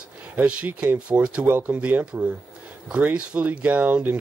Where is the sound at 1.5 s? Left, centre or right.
Right.